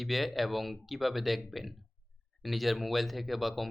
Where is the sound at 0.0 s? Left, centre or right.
Centre.